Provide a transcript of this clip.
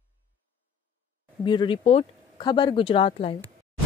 Bureau report, Khabar Gujarat live.